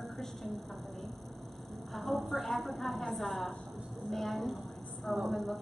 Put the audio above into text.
Christian company. Hope for Africa has a man or a woman looking.